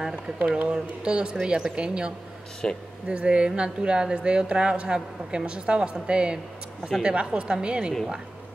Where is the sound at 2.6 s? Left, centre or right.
Centre.